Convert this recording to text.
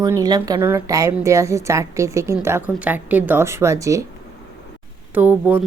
হয়ে নিলাম, কেননা টাইম দেওয়া আছে 4টেতে, কিন্তু এখন 4:10 বাজে। তো।